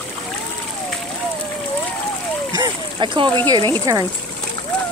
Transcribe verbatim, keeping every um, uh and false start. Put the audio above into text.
I come over here, then he turns.